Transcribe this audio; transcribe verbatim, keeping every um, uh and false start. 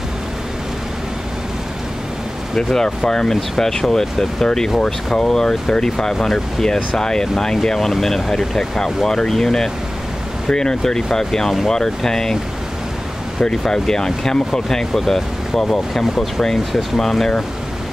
This is our fireman special. It's a thirty horse Kohler, thirty-five hundred P S I at nine gallon a minute Hydrotech hot water unit, three hundred thirty-five gallon water tank, thirty-five gallon chemical tank with a twelve volt chemical spraying system on there.